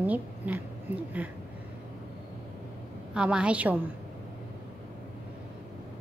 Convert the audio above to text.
นิดนะนะ เอามาให้ชม